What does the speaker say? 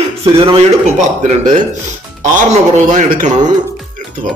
சரி, இதை நம்ம எடுப்போம். பார்த்து ரெண்டு ஆறுன பிறகு தான் எடுக்கணும். எடுத்து.